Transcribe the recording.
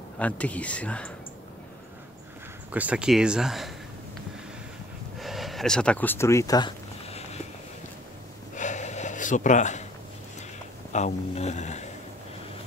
Antichissima. Questa chiesa è stata costruita sopra a un